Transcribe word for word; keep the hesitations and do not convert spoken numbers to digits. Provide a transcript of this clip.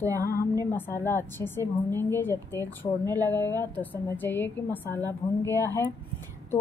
तो यहाँ हमने मसाला अच्छे से भूनेंगे। जब तेल छोड़ने लगेगा तो समझ जाइए कि मसाला भुन गया है। तो।